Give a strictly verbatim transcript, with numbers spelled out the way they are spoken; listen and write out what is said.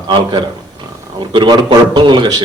ആൾക്കാരാണ്. അവർക്ക് ഒരുപാട് കുഴപ്പമുള്ള കക്ഷിയാണ്.